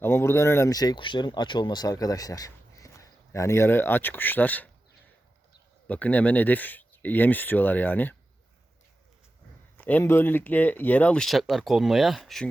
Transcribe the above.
Ama burada en önemli şey kuşların aç olması arkadaşlar. Yani yarı aç kuşlar. Bakın hemen hedef yem istiyorlar yani. Hem böylelikle yere alışacaklar konmaya. Çünkü